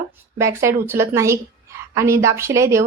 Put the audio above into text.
Back side उचलत नाही आणि दाबशिलाई देऊन.